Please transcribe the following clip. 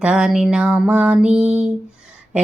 నామాని.